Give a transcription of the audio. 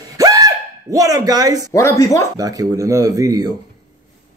What up, guys? What up, people? Back here with another video.